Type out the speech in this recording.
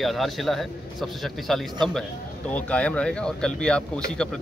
आधारशिला है, सबसे शक्तिशाली स्तंभ है, तो वो कायम रहेगा। और कल भी आपको उसी का।